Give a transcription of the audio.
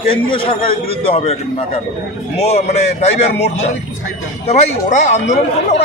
কেন্দ্রীয় সরকারের বিরুদ্ধে হবে না কেন? মানে ড্রাইভার মোর্চা। তা ভাই, ওরা আন্দোলন করলে ওরা।